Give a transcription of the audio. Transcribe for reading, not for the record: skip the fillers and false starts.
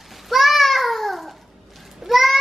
Wow!